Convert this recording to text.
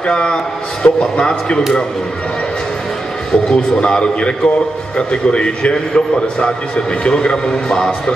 115 kg. Pokus o národní rekord v kategorii žen do 57 kg Master.